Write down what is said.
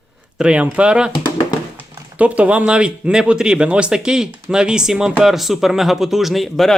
3 ампера. Тобто вам навіть не потрібен ось такий на 8 ампер супер-мега потужний. Бере.